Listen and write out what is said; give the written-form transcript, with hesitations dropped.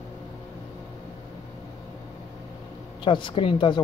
Touch screen does.